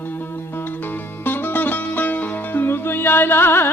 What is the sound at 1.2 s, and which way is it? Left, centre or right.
Music, left.